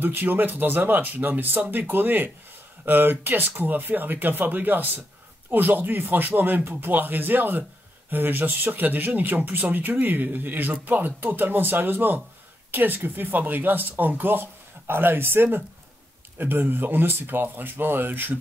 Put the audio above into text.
2 km dans un match. Non mais sans déconner. Qu'est-ce qu'on va faire avec un Fabregas? Aujourd'hui, franchement, même pour la réserve, j'en suis sûr qu'il y a des jeunes qui ont plus envie que lui. Et je parle totalement sérieusement. Qu'est-ce que fait Fabregas encore à l'ASM? Eh ben, on ne sait pas, franchement, je